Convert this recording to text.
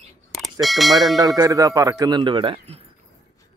ചെക്കന്മാർ രണ്ടാൾക്കാർ ഇതാ പറക്കുന്നുണ്ട് ഇവിടെ.